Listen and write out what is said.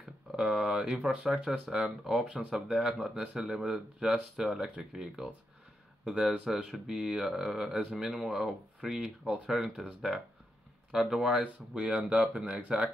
infrastructures and options of that, not necessarily limited just to electric vehicles. There should be as a minimum of three alternatives there. Otherwise, we end up in the exact